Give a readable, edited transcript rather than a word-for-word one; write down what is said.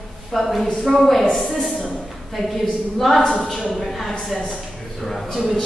But when you throw away a system that gives lots of children access to